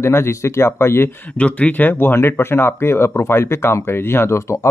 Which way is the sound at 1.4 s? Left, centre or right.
Centre.